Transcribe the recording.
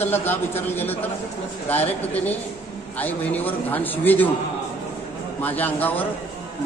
त्यांना जाब विचारायला गेलं तर डायरेक्ट त्यांनी आई बहिणीवर घाण शिवी देऊन माझ्या अंगावर.